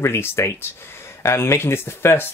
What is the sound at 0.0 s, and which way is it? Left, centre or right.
Speech, left.